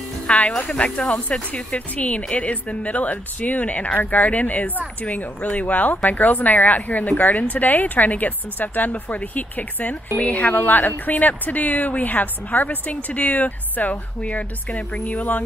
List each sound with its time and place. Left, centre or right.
0.6 s speech: left